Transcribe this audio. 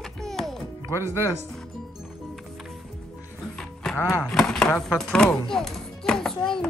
What is this? Ah, Paw Patrol. This.